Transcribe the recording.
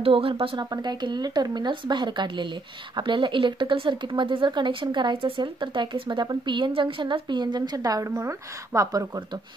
दोघांपासून आपण काय केलेले, टर्मिनल्स बाहेर काढलेले. आपल्याला इलेक्ट्रिकल सर्किटमध्ये जर कनेक्शन करायचं असेल तर त्या केसमध्ये आपण PN जंक्शनलाच PN junction diode म्हणून वापर करतो.